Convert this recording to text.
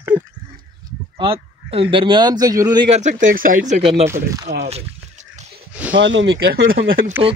आप दरमियान से शुरू नहीं कर सकते, एक साइड से करना पड़ेगा। हाँ भाई, follow me cameraman.